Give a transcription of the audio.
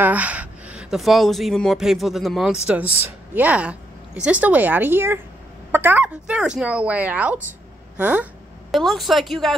The fall was even more painful than the monsters. Yeah. Is this the way out of here? There's no way out. Huh? It looks like you guys